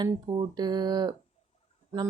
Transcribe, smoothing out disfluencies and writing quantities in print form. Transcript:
போட்டு. நம்ம.